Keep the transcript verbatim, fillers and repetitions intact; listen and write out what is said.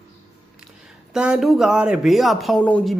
တန်တုကတဲ့ဘေးကဖောင်းလုံးကြီး။